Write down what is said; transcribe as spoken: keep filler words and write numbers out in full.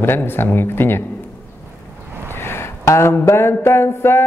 Mudah-mudahan bisa mengikutinya. Abatasa.